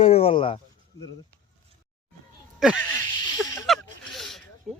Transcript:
বললা।